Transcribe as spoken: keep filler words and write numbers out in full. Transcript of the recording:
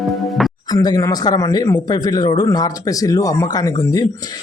అందరికీ నమస్కారం అండి. ముప్పై ఫీట్ల road, north face ఇల్లు అమ్మకానికి ఉంది.